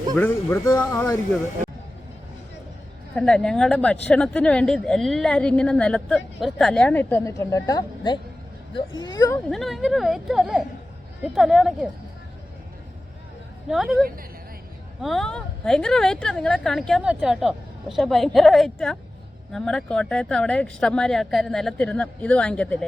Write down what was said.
ഇവിടുത്തെ ആളായിരിക്കും അത്. കണ്ട, ഞങ്ങളുടെ ഭക്ഷണത്തിന് വേണ്ടി എല്ലാവരും ഇങ്ങനെ നിലത്ത് ഒരു തലയാണ ഇട്ട് തന്നിട്ടുണ്ട് കേട്ടോ. ദേ, ഇത് അയ്യോ, ഇതിന് ഭയങ്കര വെയിറ്റാ അല്ലേ ഈ തലയാണയ്ക്ക്? ഞാനിത് ഭയങ്കര വെയിറ്റാ. നിങ്ങളെ കാണിക്കാന്ന് വെച്ചാ കേട്ടോ, പക്ഷെ ഭയങ്കര വെയിറ്റാ. നമ്മുടെ കോട്ടയത്ത് അവിടെ ഇഷ്ടംമാതിരി ആൾക്കാർ നിലത്തിരുന്ന് ഇത് വാങ്ങിക്കത്തില്ലേ?